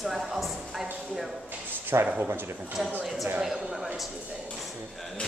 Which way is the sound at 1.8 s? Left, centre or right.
Right.